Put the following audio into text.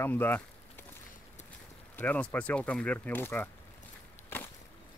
Камда. Рядом с поселком Верхняя Лука.